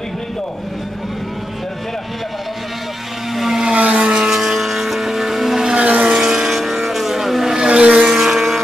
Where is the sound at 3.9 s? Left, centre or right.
Right.